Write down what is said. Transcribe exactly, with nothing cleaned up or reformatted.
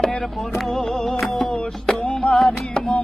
পরশ, তোমারই।